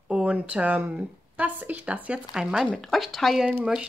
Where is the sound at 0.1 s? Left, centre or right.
Right.